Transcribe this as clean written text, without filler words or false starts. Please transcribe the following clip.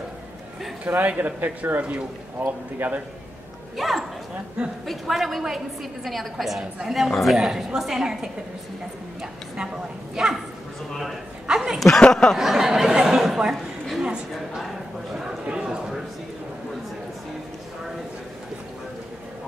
Could I get a picture of you all of them together? Yeah. Why don't we wait and see if there's any other questions? And then we'll take pictures. We'll stand here and take pictures so you guys can snap away. Yeah. I've met you before. Yeah. I have a question. Did the first season before the second season started?